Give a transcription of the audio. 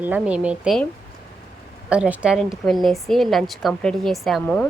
మేమైతే రెస్టారెంట్కి వెళ్ళేసి లంచ్ కంప్లీట్ చేసాము.